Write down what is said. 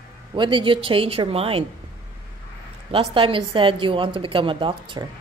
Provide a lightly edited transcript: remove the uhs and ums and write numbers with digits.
When did you change your mind? Last time you said you want to become a doctor.